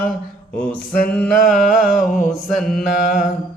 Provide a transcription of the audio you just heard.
ஓசன்னா, ஓசன்னா.